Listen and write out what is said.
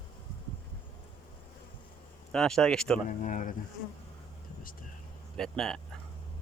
Sen aşağı geçti olan. Tövbe estağfurullah. Üretme.